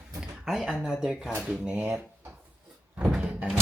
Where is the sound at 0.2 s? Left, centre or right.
Centre.